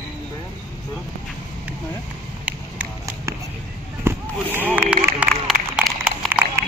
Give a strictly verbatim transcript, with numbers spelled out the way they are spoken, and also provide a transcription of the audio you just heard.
छोड़ो। कितना है?